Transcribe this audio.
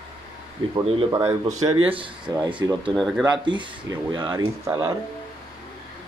Disponible para Xbox Series. Se va a decir obtener gratis. Le voy a dar instalar.